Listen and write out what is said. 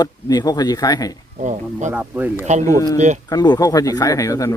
นี่เขาเขาสิขายให้ เออ มันมารับด้วยเหลียว คันหลุดเด้ คันหลุดเขาเขาสิขายให้ว่าซั่น